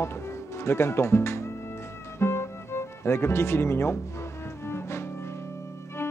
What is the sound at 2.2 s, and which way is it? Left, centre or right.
Music, left.